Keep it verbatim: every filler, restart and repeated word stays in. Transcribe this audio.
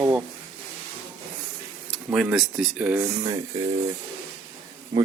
Ми не, стис- е, не, е, ми.